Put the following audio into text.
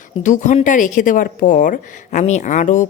2 ঘন্টা রেখে দেওয়ার পর আমি আরও